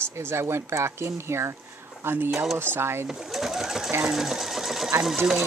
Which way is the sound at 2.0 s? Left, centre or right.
Right.